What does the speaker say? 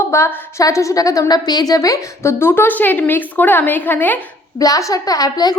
বা 650 টাকা তোমরা পেয়ে যাবে। তো দুটো শেড মিক্স করে আমি এখানে ব্লাশারটা অ্যাপ্লাই।